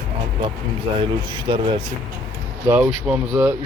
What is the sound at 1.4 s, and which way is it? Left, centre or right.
Speech, centre.